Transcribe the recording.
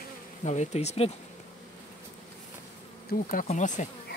Na letu ispred. Tu kako nose.